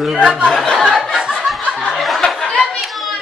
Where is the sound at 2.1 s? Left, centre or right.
Centre.